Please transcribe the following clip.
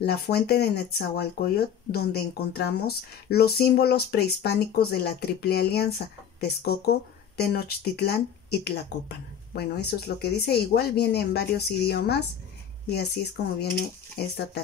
La fuente de Netzahualcóyotl, donde encontramos los símbolos prehispánicos de la Triple Alianza, Texcoco, Tenochtitlán y Tlacopan. Bueno, eso es lo que dice. Igual viene en varios idiomas y así es como viene esta tarjeta.